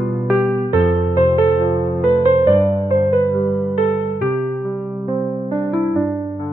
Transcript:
(no speech)